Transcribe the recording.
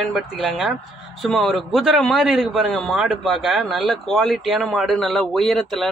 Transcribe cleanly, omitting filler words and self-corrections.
பயன்படுத்திக்கலாங்க. சும்மா ஒரு குதிரை மாதிரி இருக்கு பாருங்க மாடு பார்க்க. நல்ல குவாலிட்டியான மாடு, நல்ல உயரத்தில்.